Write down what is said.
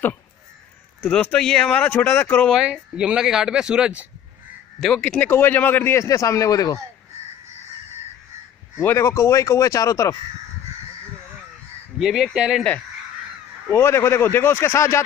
तो दोस्तों ये हमारा छोटा सा क्रो बॉय यमुना के घाट पे सूरज, देखो कितने कौवे जमा कर दिए इसने सामने। वो देखो, वो देखो कौवे ही कौवे चारों तरफ। ये भी एक टैलेंट है। वो देखो देखो देखो उसके साथ जाता।